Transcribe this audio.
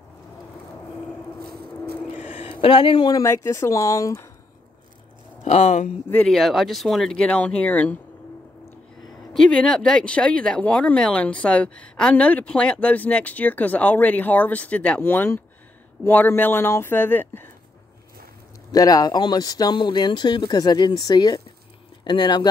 But I didn't want to make this a long video. I just wanted to get on here and give you an update and show you that watermelon. So I know to plant those next year because I already harvested that one watermelon off of it that I almost stumbled into because I didn't see it. And then I've got